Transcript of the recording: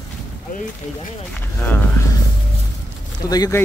हाँ। तो देखिए।